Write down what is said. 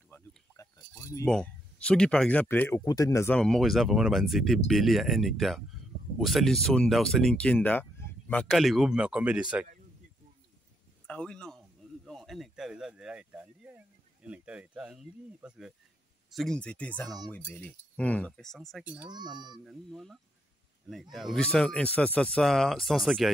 Tobandi kokata. Bon, soki par exemple okutani na zamba moko eza vraiment na banzete ebele ya 1 hectare, osali nsonda, osali nkenda, makala ekobima combien de sac? Ah oui, non, 1 hectare eza déjà étendu, 1 hectare étendu, parce que soki nzete eza nango ebele, ozwa pe 100 sac na yo na nini wana, 1 hectare. Ozwi 100 sac.